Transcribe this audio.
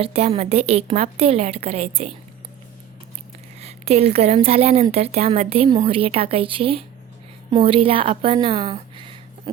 त्यामध्ये एक माप तेल ॲड करायचे. तेल गरम झाल्यानंतर त्यामध्ये मोहरी टाकायची. मोहरीला आपण